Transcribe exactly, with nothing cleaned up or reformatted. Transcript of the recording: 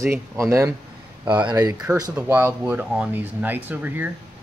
On them. Uh, and I did Curse of the Wildwood on these knights over here.